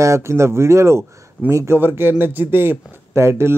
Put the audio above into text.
కింద వీడియోలో మీకు ఎవరికైనా నచ్చితే టైటిల్.